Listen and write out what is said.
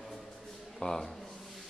Hvala.